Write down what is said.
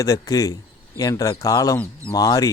எதற்கு என்ற காலம் மாறி.